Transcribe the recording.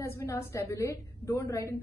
Has been asked tabulate, don't write in.